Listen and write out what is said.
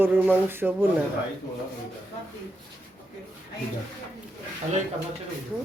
গরুর মাংস ভুনা।